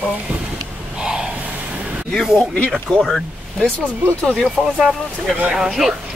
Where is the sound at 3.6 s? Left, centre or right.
Left.